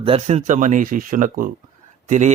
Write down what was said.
దర్శించమని శిష్యునకు.